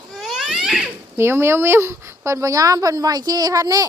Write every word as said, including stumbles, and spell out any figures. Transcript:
มิวมิวมิวเพิ่นบ่ยอมเพิ่นบ่ให้ขี่คันนี้